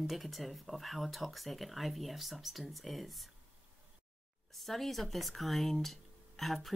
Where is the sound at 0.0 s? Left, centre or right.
Centre.